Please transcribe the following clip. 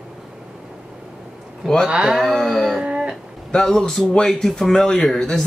What the? That looks way too familiar. Is